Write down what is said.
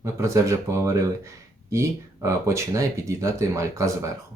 Ми про це вже поговорили, і починає під'їдати малька зверху.